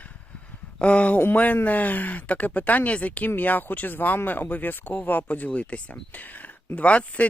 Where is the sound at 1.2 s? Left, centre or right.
Left.